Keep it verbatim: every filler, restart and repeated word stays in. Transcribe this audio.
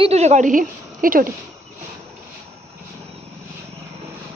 ही तुझी गाडी, ही ही छोटी.